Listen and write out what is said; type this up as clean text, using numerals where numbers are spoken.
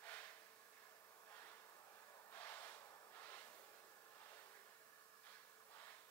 (no speech)